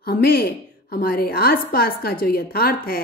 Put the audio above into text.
हमें हमारे आसपास का जो यथार्थ है।